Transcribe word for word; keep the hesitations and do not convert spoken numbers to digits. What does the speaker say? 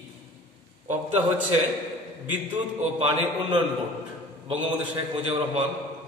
ওয়াপদা হচ্ছে বিদ্যুৎ ও পানি উন্নয়ন বোর্ড, বঙ্গবন্ধু শেখ মুজিবুর রহমান।